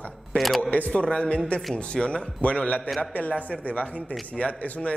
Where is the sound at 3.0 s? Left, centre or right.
Left.